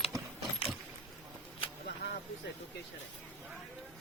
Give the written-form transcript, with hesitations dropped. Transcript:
हा हापूस आहे, तो केशर आहे.